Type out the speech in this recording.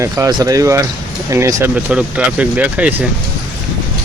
ખાસ રવિવાર, એની હિસાબે થોડુંક ટ્રાફિક દેખાય છે.